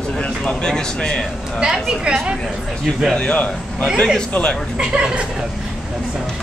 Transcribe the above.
My biggest fan. That'd be great. You really are. My biggest collector. That sounds.